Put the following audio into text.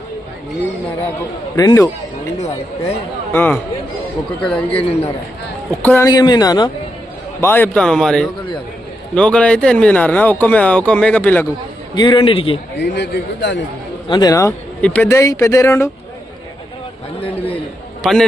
రెండు. రెండు అయితే ఒక్కొక్క దానికి 8.5. ఒక్కదానికి 8.5? బాగా చెప్తాను మరి. లోకల్ కాదు. లోకల్ అయితే 8.5 ఒక్క మేక పిల్లకు. గివి రెండింటికి? దీని దిక్కు దానికి. అంతేనా? ఈ పెద్దవి రెండు? 12,000. 12.